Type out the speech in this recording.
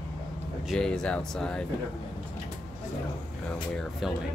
Jay is outside, so we are filming.